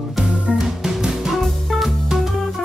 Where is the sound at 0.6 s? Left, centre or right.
Centre.